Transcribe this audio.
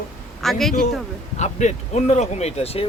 আগেই দিতে হবে। আপডেট অন্যরকম এটা। সে।